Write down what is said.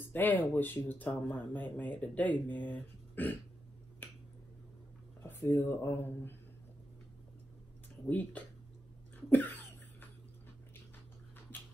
Understand what she was talking about, man, today, man. I feel weak.